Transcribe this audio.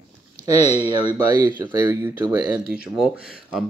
Hey everybody, it's your favorite YouTuber, Andy Shamol. I'm